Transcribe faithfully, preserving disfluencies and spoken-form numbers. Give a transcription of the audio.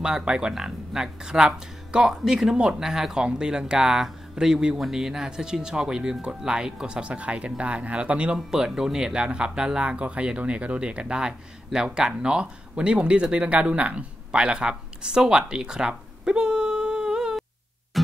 มากไปกว่านั้นนะครับ ก็นี่คือทั้งหมดนะฮะของตีลังการีวิววันนี้นะถ้าชื่นชอบก็อย่าลืมกดไลค์กด Subscribe กันได้นะฮะแล้วตอนนี้เราเปิด donate แล้วนะครับ ด้านล่างก็ใครอยาก donate ก็ donate กันได้แล้วกันเนาะวันนี้ผมดีจะตีลังกาดูหนังไปแล้วครับ สวัสดีครับ บ๊ายบาย